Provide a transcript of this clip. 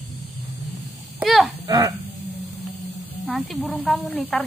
Ya. Nanti burung kamu nih.